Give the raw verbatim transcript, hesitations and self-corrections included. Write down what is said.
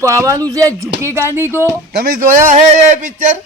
પાવાનું છે ઝુકેગા નહીં તો. તમે જોયા હે એ પિક્ચર?